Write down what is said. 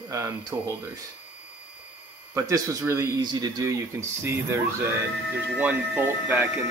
tool holders. But this was really easy to do. You can see there's one bolt back in